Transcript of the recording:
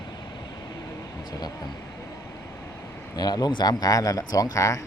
มันสลับกัน นี่ละลงสามขาแล้วละสองขา